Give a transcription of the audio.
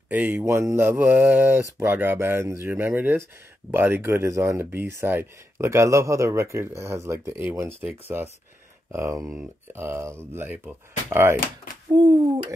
A1 Lover, Spragga Benz. You remember this? Body Good is on the B side. Look, I love how the record has like the A1 steak sauce label. All right. Woo.